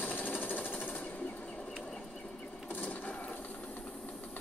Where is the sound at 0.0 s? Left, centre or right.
Left.